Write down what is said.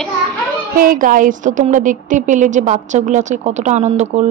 Hey guys, তো তোমরা দেখতে পেলে যে বাচ্চাগুলো আজকে কতটা আনন্দ করলো।